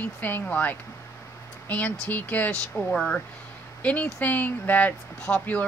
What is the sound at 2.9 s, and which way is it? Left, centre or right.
Speech, centre.